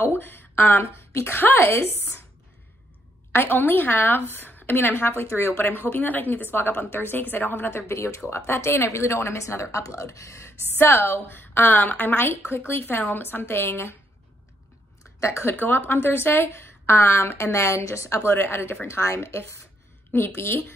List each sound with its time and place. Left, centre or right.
0.0 s a woman's voice: left
3.3 s a woman's voice: left
5.6 s a woman's voice: left
7.7 s speech: left
10.8 s a woman's voice: left
11.9 s speech: left
12.2 s a woman's voice: left
15.1 s speech: left
15.5 s a woman's voice: left
17.4 s speech: left
18.3 s a woman's voice: left
18.9 s speech: left
20.3 s a woman's voice: left